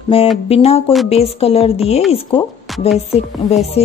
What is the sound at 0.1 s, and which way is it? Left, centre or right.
Speech, centre.